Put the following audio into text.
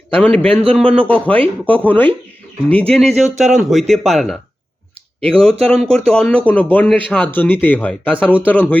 তার মানে ব্যঞ্জন বর্ণ কখনোই নিজে নিজে উচ্চারণ হইতে পারে না, এগুলো উচ্চারণ করতে অন্য কোনো বর্ণের সাহায্য নিতেই হয়, তাছাড়া উচ্চারণ।